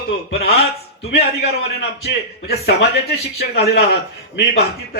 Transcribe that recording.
होतो, पण आज तुम्ही अधिकारवाने आमचे म्हणजे समाजाचे शिक्षक झालेला आहात. मी भारती.